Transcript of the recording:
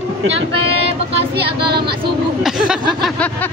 Nyampe Bekasi agak lama subuh.